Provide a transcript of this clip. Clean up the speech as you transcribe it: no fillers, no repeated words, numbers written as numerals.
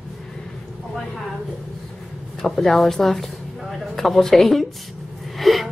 All I have is a couple dollars left. No, I don't. Couple change.